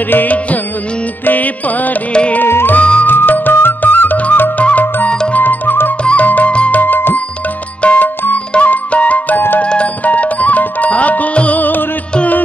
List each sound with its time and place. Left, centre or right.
0.1 s music: left
2.4 s music: left
2.7 s music: left
3.1 s music: left
6.8 s music: left
7.8 s music: left